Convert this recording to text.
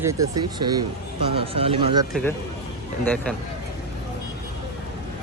যেতেছি সেই শাহ আলী মাজার থেকে, দেখেন।